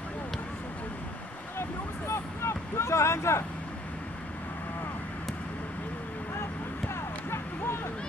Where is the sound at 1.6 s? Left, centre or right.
Left.